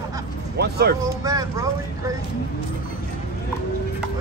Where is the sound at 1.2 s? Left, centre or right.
Centre.